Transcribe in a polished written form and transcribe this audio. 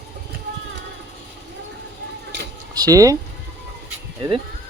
ఖుషి ఏది?